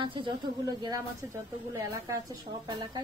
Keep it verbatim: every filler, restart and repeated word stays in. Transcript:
আছে, যতগুলো গ্রাম আছে, যতগুলো এলাকা আছে, সব এলাকায়।